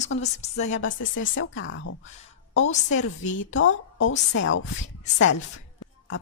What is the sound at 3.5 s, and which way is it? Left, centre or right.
A woman's voice, left.